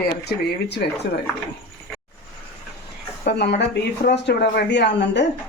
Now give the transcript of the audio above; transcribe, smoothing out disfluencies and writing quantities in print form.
ഇറച്ചി വേവിച്ച് വെച്ചതായിരുന്നു. അപ്പം നമ്മുടെ ബീഫ് റോസ്റ്റ് ഇവിടെ റെഡി ആവുന്നുണ്ട്.